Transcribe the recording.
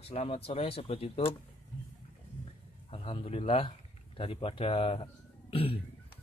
Selamat sore Sobat YouTube. Alhamdulillah, daripada